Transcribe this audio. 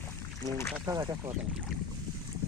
మేము చక్కగా కట్టేసిపోతున్నాం.